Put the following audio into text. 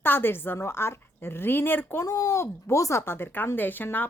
তাদের যেন আর ঋণের কোনো বোঝা তাদের কান্দে এসে না।